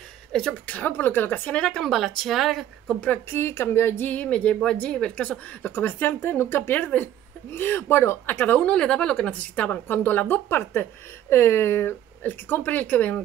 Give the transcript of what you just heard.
Ellos, claro, por lo que hacían era cambalachear, compro aquí, cambio allí, me llevo allí. El caso, los comerciantes nunca pierden. Bueno, a cada uno le daba lo que necesitaban. Cuando las dos partes, el que compra y el que vende,